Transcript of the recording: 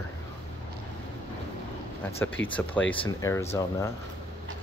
That's a pizza place in Arizona.